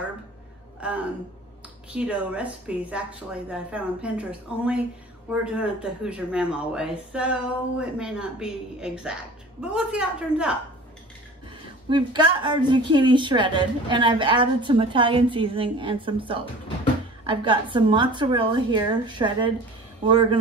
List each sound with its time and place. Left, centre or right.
0.7 s speech: centre
11.9 s a woman's voice: centre